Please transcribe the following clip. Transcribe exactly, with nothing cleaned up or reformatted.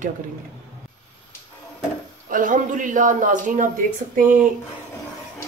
क्या करेंगे। अल्हम्दुलिल्लाह नाज़रीन, आप देख सकते हैं।